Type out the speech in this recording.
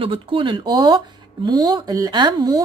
بتكون ال O move، ال M move.